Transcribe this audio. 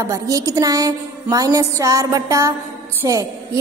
ये कितना है -4/6। ये।